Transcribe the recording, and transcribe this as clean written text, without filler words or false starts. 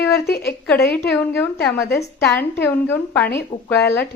वरती एक कढई ठेवून घेऊन त्यामध्ये स्टँड ठेवून घेऊन पाणी उकळायला.